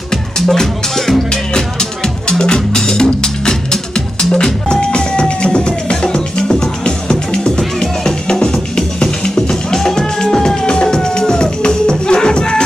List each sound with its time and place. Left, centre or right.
0.1 s music: centre
1.3 s music: centre